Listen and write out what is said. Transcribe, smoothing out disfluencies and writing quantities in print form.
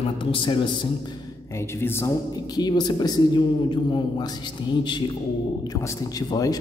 Tão sério assim, de visão, e que você precisa de um assistente ou de um assistente de voz.